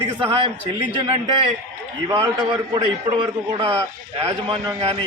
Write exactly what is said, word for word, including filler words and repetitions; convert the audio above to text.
ఆర్థిక సహాయం చెల్లించండి అంటే ఇవాళ వరకు కూడా, ఇప్పటి వరకు కూడా యాజమాన్యం కానీ.